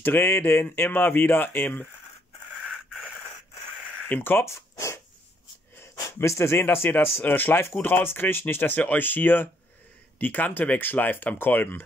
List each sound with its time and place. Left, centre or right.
0.0 s speech: left
4.1 s speech: left
4.5 s zipper: left
6.1 s speech: left
6.6 s speech: left